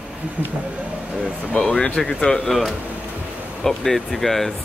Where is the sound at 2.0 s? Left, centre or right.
Centre.